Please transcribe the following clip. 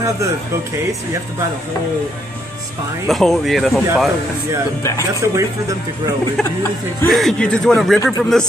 Have the bouquet, so you have to buy the whole spine. The whole pot. You have to wait for them to grow. It really takes. You just want to rip it from the